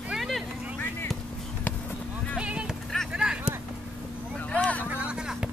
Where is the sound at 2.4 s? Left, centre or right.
Centre.